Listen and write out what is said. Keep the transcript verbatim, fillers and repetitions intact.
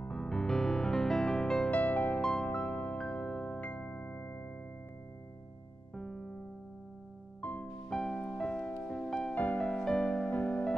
(no speech)